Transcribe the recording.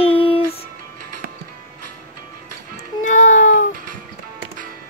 Please. No.